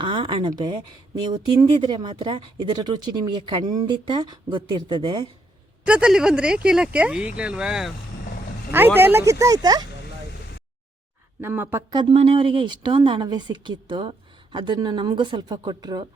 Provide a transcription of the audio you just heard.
ಆ ಅಣಬೆ ನೀವು ತಿಂದಿದ್ರೆ ಮಾತ್ರ ಇದರ ರುಚಿ ನಿಮಗೆ ಖಂಡಿತ ಗೊತ್ತಿರ್ತದೆ. ಎಷ್ಟೊತ್ತಲ್ಲಿ ಬಂದ್ರಿ ಕೀಲಕ್ಕೆ? ಈಗಲೇ ಅಲ್ವಾ? ಆಯ್ತಾ, ಎಲ್ಲ ಕಿತ್ತಾಯ್ತಾ? ನಮ್ಮ ಪಕ್ಕದ ಮನೆಯವರಿಗೆ ಇಷ್ಟೊಂದು ಅಣಬೆ ಸಿಕ್ಕಿತ್ತು, ಅದನ್ನು ನಮಗೂ ಸ್ವಲ್ಪ ಕೊಟ್ಟರು.